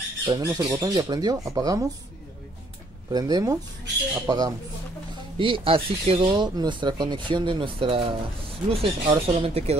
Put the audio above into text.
Prendemos el botón, ya prendió, apagamos, prendemos, apagamos. Y así quedó nuestra conexión de nuestras luces. Ahora solamente queda